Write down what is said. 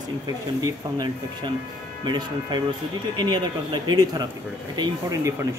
Infection, deep fungal infection, mediastinal fibrosis due to any other cause like radiotherapy. এটা important differential.